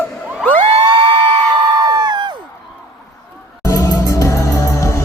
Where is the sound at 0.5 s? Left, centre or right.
Right.